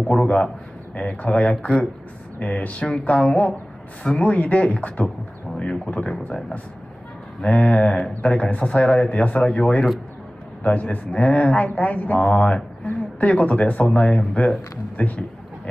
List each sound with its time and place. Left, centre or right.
0.1 s speech: left
7.4 s a man's voice: left
14.0 s a man's voice: centre